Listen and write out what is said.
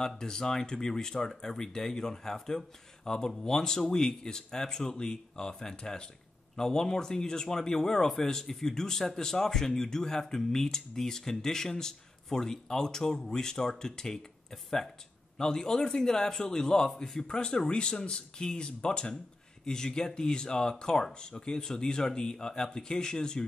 Not designed to be restarted every day. You don't have to, but once a week is absolutely fantastic. Now, one more thing you just want to be aware of is if you do set this option, you do have to meet these conditions for the auto restart to take effect. Now, the other thing that I absolutely love, if you press the Recent Keys button, is you get these cards. Okay, so these are the applications you're